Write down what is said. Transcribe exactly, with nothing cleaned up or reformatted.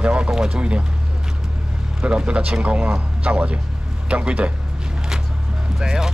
听我讲话注意听，欲共欲共清空啊，等偌济，减几块？济哦。